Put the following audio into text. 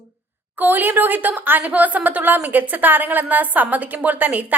കോഹ്ലിയും രോഹിത്തും അനുഭവ സമ്പത്തുള്ള മികച്ച താരങ്ങളെന്ന് സമ്മതിക്കുമ്പോൾ തന്നെ.